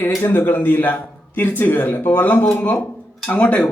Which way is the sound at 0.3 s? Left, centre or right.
Left.